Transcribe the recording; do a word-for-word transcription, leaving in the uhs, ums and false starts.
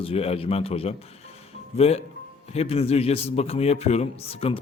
Yazıyor Ercüment Hocam. Ve hepinize ücretsiz bakımı yapıyorum. Sıkıntı.